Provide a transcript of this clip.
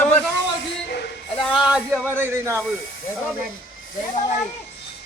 અરે આ હજી હવે રહી રહીને આવે. જય બાબારી. જય બાબારી.